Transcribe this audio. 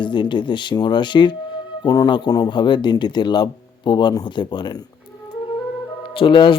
দিনটিতে সিংহরাশির কোনো না কোনোভাবে দিনটিতে লাভবান হতে পারেন। চলে আসব।